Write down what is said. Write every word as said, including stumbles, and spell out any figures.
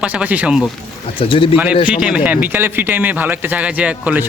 পাশাপাশি সম্ভব। আচ্ছা, যদি বিকেলে মানে ফ্রি টাইমে, হ্যাঁ, বিকালে ফ্রি টাইমে ভালো একটা জায়গায় যায় করলে।